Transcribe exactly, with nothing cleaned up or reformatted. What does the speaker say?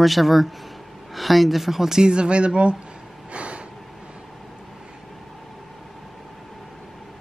Whichever high difficulty is available.